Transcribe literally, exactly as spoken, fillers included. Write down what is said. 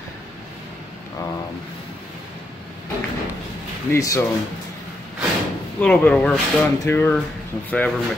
Um, need some little bit of work done to her, some fabric.